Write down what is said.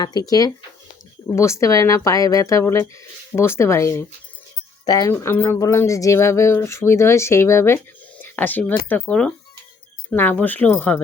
নাতিকে বসতে পারে না, পায়ে ব্যথা বলে বসতে পারিনি। তাই আমরা বললাম যে যেভাবে সুবিধা হয় সেইভাবে আশীর্বাদটা করো, না বসলেও হবে।